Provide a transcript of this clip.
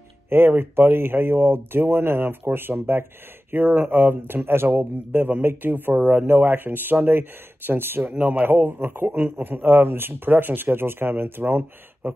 Hey everybody, how you all doing? And of course, I'm back here as a little bit of a make-do for No Action Sunday, since my whole production schedule's kind of been thrown. Of